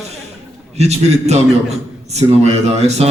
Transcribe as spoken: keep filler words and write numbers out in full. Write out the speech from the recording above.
Hiçbir iddiam yok sinemaya dair.